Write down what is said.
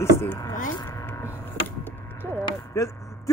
Tasty. What? Shut up.